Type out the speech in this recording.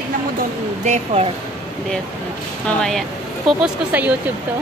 Tignan mo doon, Defer. Definitely. Mamaya. Pupost ko sa YouTube to.